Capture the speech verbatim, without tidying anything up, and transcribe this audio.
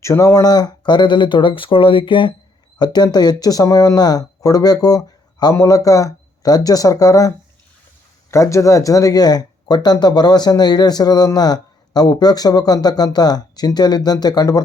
ಚುನಾವಣಾ ಕಾರ್ಯದಲ್ಲಿ ತೊಡಗಿಸ್ಕೊಳ್ಳೋದಕ್ಕೆ ಅತ್ಯಂತ ಹೆಚ್ಚು ಸಮಯವನ್ನು ಕೊಡಬೇಕು. ಆ ಮೂಲಕ ರಾಜ್ಯ ಸರ್ಕಾರ ರಾಜ್ಯದ ಜನರಿಗೆ ಕೊಟ್ಟಂಥ ಭರವಸೆಯನ್ನು ಈಡೇರಿಸಿರೋದನ್ನು ನಾವು ಉಪಯೋಗಿಸಬೇಕು ಅಂತಕ್ಕಂಥ ಚಿಂತೆಯಲ್ಲಿದ್ದಂತೆ ಕಂಡು.